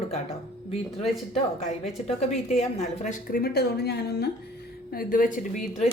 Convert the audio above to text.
കൊടുക്കാം കേട്ടോ. ബീറ്റർ വെച്ചിട്ടോ കൈ വെച്ചിട്ടോ ഒക്കെ ബീറ്റ് ചെയ്യാം. എന്നാലും ഫ്രഷ് ക്രീം ഇട്ടതുകൊണ്ട് ഞാനൊന്ന് ഇത് വെച്ചിട്ട് ബീറ്റർ.